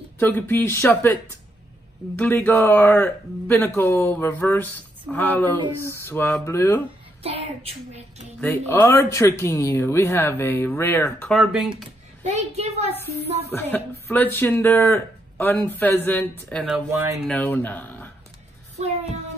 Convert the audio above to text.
Togepi, Shuppet, Gligar, Binacle, Reverse Holo Swablu. They're tricking me. They are tricking you. We have a rare Carbink. They give us nothing. Fletchinder, Unfezant, and a Winona. Flareon.